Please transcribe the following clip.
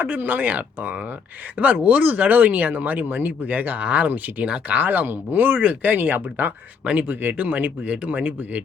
தானே அர்த்தம். பார், ஒரு தடவை நீ அந்த மாதிரி மன்னிப்பு கேட்க ஆரம்பிச்சிட்டீன்னா காலம் முழுக்க நீ அப்படி தான் மன்னிப்பு கேட்டு மன்னிப்பு கேட்டு மன்னிப்பு கேட்டு.